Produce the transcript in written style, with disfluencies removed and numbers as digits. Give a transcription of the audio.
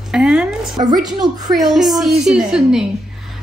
And original Creole seasoning.